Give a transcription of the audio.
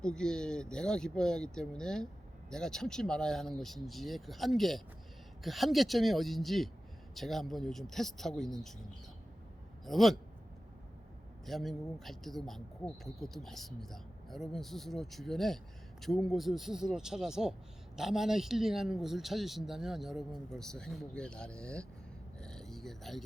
기쁘게 내가 기뻐야 하기 때문에 내가 참지 말아야 하는 것인지의 그 한계점이 어딘지 제가 한번 요즘 테스트하고 있는 중입니다. 여러분, 대한민국은 갈 데도 많고 볼 것도 많습니다. 여러분 스스로 주변에 좋은 곳을 스스로 찾아서 나만의 힐링하는 곳을 찾으신다면 여러분 벌써 행복의 날에 이게 날개.